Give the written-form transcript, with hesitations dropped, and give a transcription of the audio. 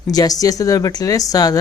जास्तीत जास्त दर भेटलेले 6,000.